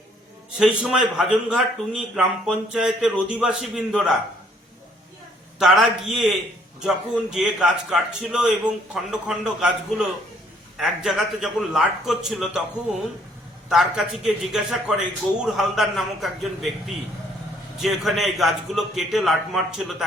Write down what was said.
সেই সময় ভাজনঘাট টুঙ্গি গ্রাম পঞ্চায়েতের অধিবাসীবৃন্দরা তারা গিয়ে যখন যে গাছ কাটছিল এবং খণ্ড খণ্ড গাছগুলো এক জায়গাতে যখন লাট করছিল, তখন তার কাছে গিয়ে জিজ্ঞাসা করে গৌর হালদার নামক একজন ব্যক্তি যে ওখানে এই গাছগুলো কেটে লাট মারছিল।